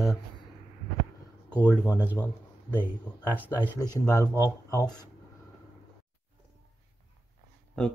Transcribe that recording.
cold one as well. There you go. That's the isolation valve off.